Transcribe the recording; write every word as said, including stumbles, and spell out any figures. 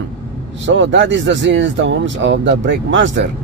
So that is the symptoms of the brake master.